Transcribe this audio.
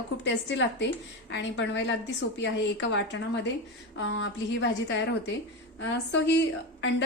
खूप टेस्टी लागते आणि बनवायला अगदी सोपी आहे. एका वाटणामध्ये आपली ही भाजी तयार होते. सो ही अंडा.